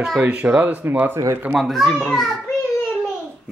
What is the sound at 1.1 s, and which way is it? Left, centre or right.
Speech, right.